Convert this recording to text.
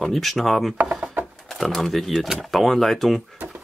Am liebsten haben. Dann haben wir hier die Bauanleitung.